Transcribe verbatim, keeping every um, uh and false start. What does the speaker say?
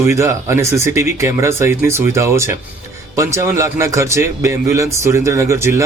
સુવિધા અને CCTV camera સહિતની સુવિધાઓ છે. પંચાવન લાખના ખર્ચે બે એમ્બ્યુલન્સ સુરેન્દ્રનગર જિલ્લા.